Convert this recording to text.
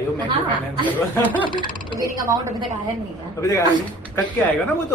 Micro finance करो। Getting amount अभी तक आया नहीं है। अभी तक आया नहीं, कट के आएगा ना वो तो।